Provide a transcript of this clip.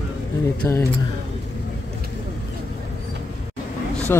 Anytime. So.